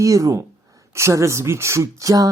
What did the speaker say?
Віру через відчуття.